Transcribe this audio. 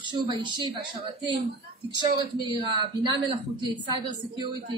המחשוב האישי והשרתים, תקשורת מהירה, בינה מלאכותית, cyber security.